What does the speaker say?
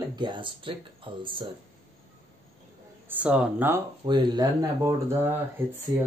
Gastric ulcer. So now we learn about the HCl.